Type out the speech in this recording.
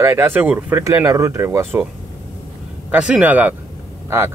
Right, asekuru, Freightliner rinodhiraivwa so. Kasini akaka. Aka.